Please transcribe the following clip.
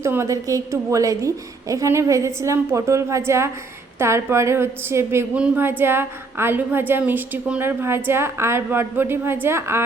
তোমাদেরকে একটু বলে দিই। এখানে ভেজেছিলাম পটল ভাজা, তারপরে হচ্ছে বেগুন ভাজা, আলু ভাজা, মিষ্টি কুমড়ার ভাজা আর বটবটি ভাজা। আর।